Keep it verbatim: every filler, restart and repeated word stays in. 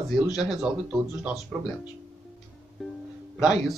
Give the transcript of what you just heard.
Fazê-los já resolve todos os nossos problemas. Para isso,